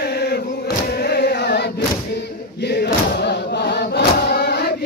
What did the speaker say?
हुए अब गिरा बाबा।